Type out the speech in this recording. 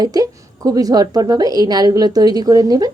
বাড়িতে খুবই ঝটপটভাবে এই নাড়ুগুলো তৈরি করে নেবেন।